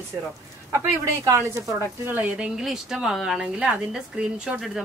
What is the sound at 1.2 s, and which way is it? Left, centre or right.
Speech, right.